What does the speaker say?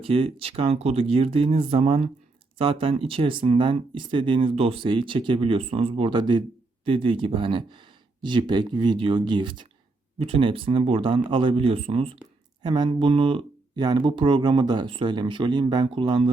Ki çıkan kodu girdiğiniz zaman zaten içerisinden istediğiniz dosyayı çekebiliyorsunuz. Burada dediği gibi hani JPEG, video, GIF, bütün hepsini buradan alabiliyorsunuz. Hemen bunu, yani bu programı da söylemiş olayım. Ben kullandığım